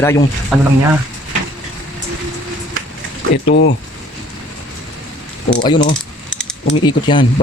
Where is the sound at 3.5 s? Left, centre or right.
Left.